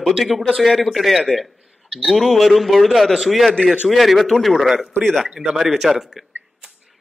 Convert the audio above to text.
புத்திக்கு கூட சுய அறிவு கிடையாது. குரு வரும் பொழுது அதை சுய அறிவை தூண்டி விடுறாரு. புரியுதா? இந்த மாதிரி விசாரத்துக்கு.